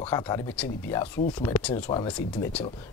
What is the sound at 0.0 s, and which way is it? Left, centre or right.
Speech, centre.